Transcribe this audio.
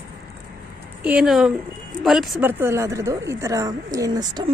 ಏನು ಬಲ್ಬ್ಸ್ ಬರ್ತದಲ್ಲ ಅದ್ರದ್ದು ಈ ಥರ ಏನು.